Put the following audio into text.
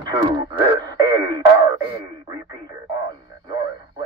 To this ARA repeater on North.